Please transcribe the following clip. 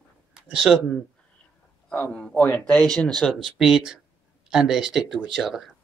A certain orientation, a certain speed, and they stick to each other.